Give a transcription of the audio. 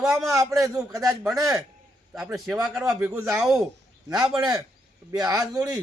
સેવામાં આપણે જો કદાચ બને તો આપણે સેવા કરવા ભેગું જાવું, ના બને બે હાથ જોડી.